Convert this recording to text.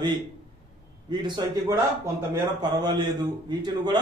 వీటి సంఖ్య కూడా కొంతమేర పర్వాలేదు. వీటిని కూడా.